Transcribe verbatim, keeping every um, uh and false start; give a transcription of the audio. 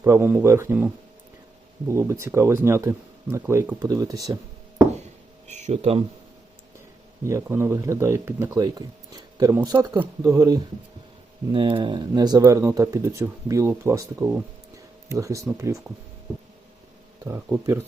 Правому верхньому. Було би цікаво зняти наклейку, подивитися, що там, як воно виглядає під наклейкою. Термоусадка догори, не, не завернута під оцю білу пластикову захисну плівку. Так, опір.